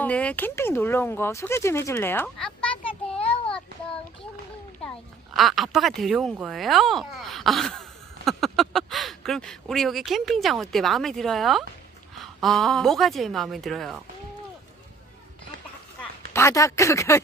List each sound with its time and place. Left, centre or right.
0.0 s speech: centre
3.2 s child singing: left
5.3 s a woman's voice: centre
16.3 s speech: centre